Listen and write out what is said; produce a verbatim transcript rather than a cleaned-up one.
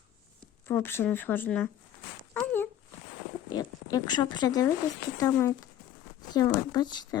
Взагалі не схоже на. А ні. Як- Якщо придивитись, то там от є, от, бачите,